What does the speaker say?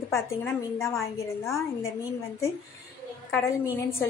பார்த்திங்கன்னா மீன் தான் வாங்கியிருந்தோம். இந்த மீன் வந்து கடல் மீனுன்னு சொல்லி.